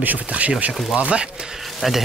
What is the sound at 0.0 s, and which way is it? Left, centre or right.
Speech, right.